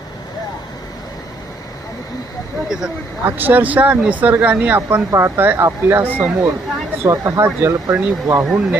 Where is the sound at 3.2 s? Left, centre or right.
Right.